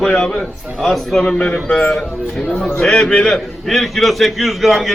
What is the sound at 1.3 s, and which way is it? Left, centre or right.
Speech, left.